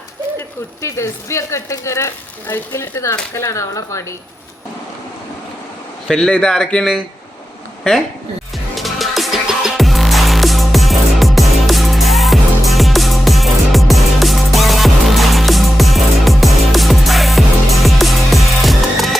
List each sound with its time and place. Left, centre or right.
0.8 s speech: left
6.1 s speech: centre
8.7 s music: centre